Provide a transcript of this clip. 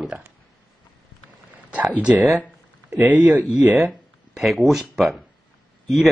자, 이제 layer 2에 150번,